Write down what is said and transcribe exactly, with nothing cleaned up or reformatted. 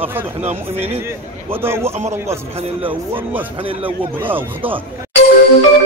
اخذ، وحنا مؤمنين، وهذا هو أمر الله سبحانه وتعالى، هو الله سبحانه وتعالى هو بغاة وخضاه.